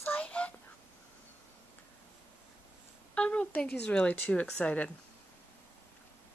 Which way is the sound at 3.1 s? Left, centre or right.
Left.